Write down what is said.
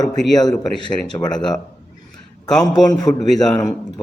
ఫిర్యాదులు పరిష్కరించబడగా, compound food విధానం.